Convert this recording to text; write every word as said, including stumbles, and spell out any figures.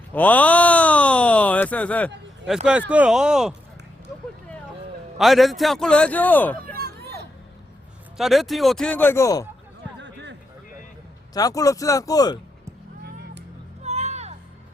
와, 됐어, 됐어. Let's go, let's go. 어. 아, 레드팀 한 골 넣어야죠. 자, 레드팀 이거 어떻게 된 거야, 이거? 자, 한 골 넣읍시다, 한 골.